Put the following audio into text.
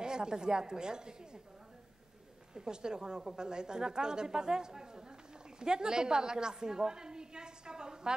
Στα παιδιά τους. 23 χρονών κοπέλα ήταν. Τι να κάνω, τι είπατε; Γιατί να τον πάρω και να φύγω;